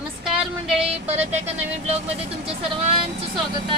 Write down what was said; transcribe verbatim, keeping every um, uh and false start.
नमस्कार मंडळी, परत एका नवीन ब्लॉगमध्ये तुमच्या सर्वांचं स्वागत.